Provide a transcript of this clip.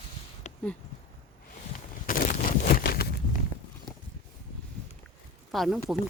ฝากน้ำผม